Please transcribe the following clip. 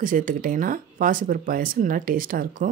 சேர்த்துக்கிட்டிங்கன்னா பாசிப்பருப்பு பாயாசம் நல்லா டேஸ்ட்டாக இருக்கும்.